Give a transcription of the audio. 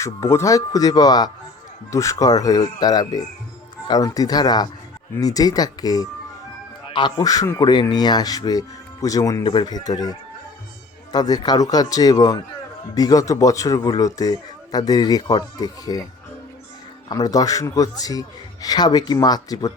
বোধহয় খুঁজে পাওয়া দুষ্কর হয়ে দাঁড়াবে, কারণ ত্রিধারা নিজেই তাকে আকর্ষণ করে নিয়ে আসবে পুজো মণ্ডপের ভেতরে। তাদের কারুকার্য এবং বিগত বছরগুলোতে তাদের রেকর্ড দেখে আমরা দর্শন করছি সাবেকি মাতৃ।